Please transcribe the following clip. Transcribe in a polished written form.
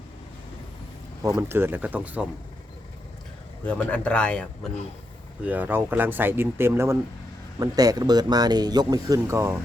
พอมันเกิดแล้วก็ต้องซ่อม เผื่อมันอันตรายอ่ะมันเผื่อเรากำลังใส่ดินเต็มแล้วมันแตกระเบิดมานี่ยกไม่ขึ้นก็